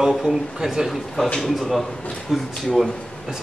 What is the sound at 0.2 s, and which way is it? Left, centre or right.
Speech, centre.